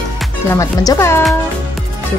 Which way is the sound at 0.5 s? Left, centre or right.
Centre.